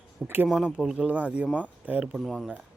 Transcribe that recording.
முக்கியமான பொருட்கள் தான் அதிகமாக தயார் பண்ணுவாங்க.